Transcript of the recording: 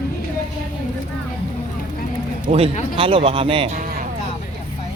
อุ้ย ถ่ายรูปเหรอคะแม่